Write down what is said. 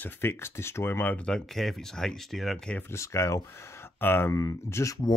A fixed destroy mode. I don't care if it's HD, I don't care for the scale. Just